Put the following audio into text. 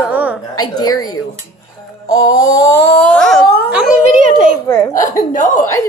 I dare you. Oh! I'm a videotaper. No, I